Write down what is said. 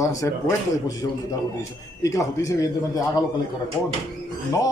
Puedan ser puestos a disposición de la justicia y que la justicia evidentemente haga lo que le corresponde. No.